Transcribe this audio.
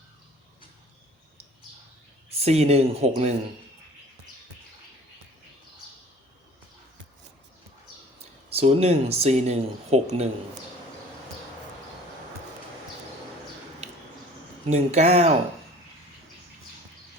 4161 014161 19